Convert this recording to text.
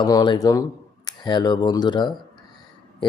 আসসালামু আলাইকুম। হ্যালো বন্ধুরা।